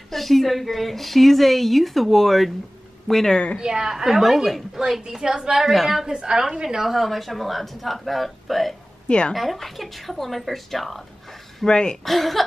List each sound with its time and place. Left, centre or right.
0.1 s a woman's voice: centre
3.5 s a woman's voice: centre
5.6 s a woman's voice: centre
6.9 s a woman's voice: centre
9.0 s a woman's voice: left
9.3 s a woman's voice: centre
11.6 s speech: centre
12.0 s a woman's voice: centre